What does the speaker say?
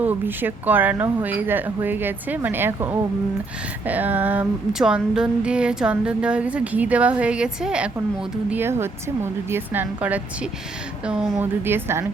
অভিষেক করানো হয়ে গেছে, মানে এখন চন্দন দেওয়া হয়ে গেছে, ঘি দেওয়া হয়ে গেছে, এখন মধু দিয়ে হচ্ছে, মধু দিয়ে স্নান করাচ্ছি। তো মধু দিয়ে স্নান।